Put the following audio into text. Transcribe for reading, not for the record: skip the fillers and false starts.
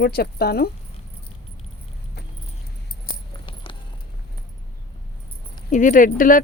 కూడా చెప్తాను. ఇది రెడ్లా.